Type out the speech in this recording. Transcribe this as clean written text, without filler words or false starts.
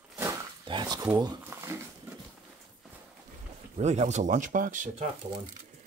That's cool. Really? That was a lunchbox? The top one.